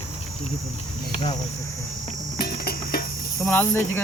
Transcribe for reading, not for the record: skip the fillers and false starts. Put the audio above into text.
ठीक आहे, तुम्हाला अजून द्यायची का?